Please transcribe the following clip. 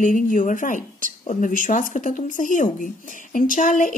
Believing you are right, और मैं विश्वास करता हूँ तुम सही होगी। And Charley.